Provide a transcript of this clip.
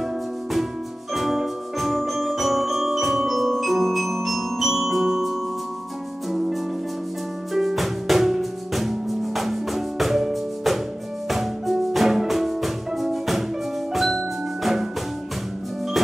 (no speech)